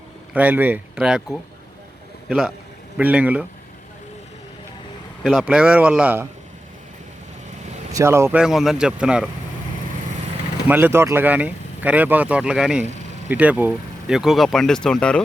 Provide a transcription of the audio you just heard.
Railway track, ఇలా బిల్డింగులు, ఇలా ఫ్లైఓవర్ వల్ల చాలా ఉపయోగం ఉందని చెప్తున్నారు. మల్లె తోటలు కానీ కరివేపాకు తోటలు కానీ ఇటేపు ఎక్కువగా పండిస్తూ ఉంటారు.